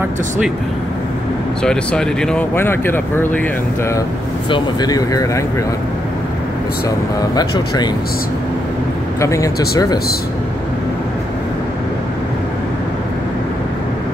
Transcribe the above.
Back to sleep. So I decided, you know, why not get up early and film a video here at Angrignon with some metro trains coming into service.